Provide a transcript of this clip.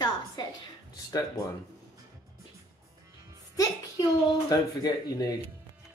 Started. Step one. Stick your... Don't forget you need.